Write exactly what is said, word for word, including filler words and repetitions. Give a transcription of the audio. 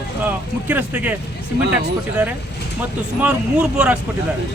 ಆ, ಮುಖ್ಯ ರಸ್ತೆಗೆ ಸಿಮೆಂಟ್ ಹಾಕ್ಸ್ಕೊಟ್ಟಿದ್ದಾರೆ ಮತ್ತು ಸುಮಾರು ಮೂರು ಬೋರ್ ಹಾಕ್ಸ್ಕೊಟ್ಟಿದ್ದಾರೆ.